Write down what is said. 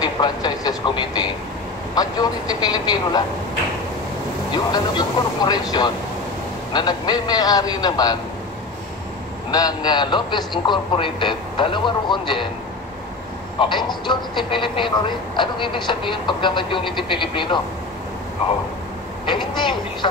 Franchises Committee, majority Pilipino lang. Yung dalawang corporation na nagme-may-ari naman ng Lopez Incorporated, dalawa roon din, ay majority Pilipino rin. Anong ibig sabihin pagka majority Pilipino? Oo. Eh hindi. Hindi.